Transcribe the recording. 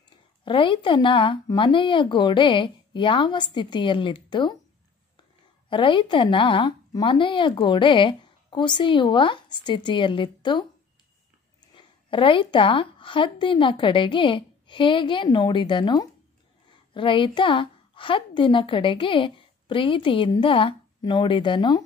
ರೈತನ ಮನೆಯ ಗೋಡೆ ಯಾವ ಸ್ಥಿತಿಯಲ್ಲಿತ್ತು? ರೈತನ ಮನೆಯ ಗೋಡೆ ಕುಸಿಯುವ ಸ್ಥಿತಿಯಲ್ಲಿತ್ತು. ರೈತ ಹದ್ದಿನ ಕಡೆಗೆ ಹೇಗೆ ನೋಡಿದನು? ರೈತ ಹದ್ದಿನ ಕಡೆಗೆ ಪ್ರೀತಿಯಿಂದ ನೋಡಿದನು.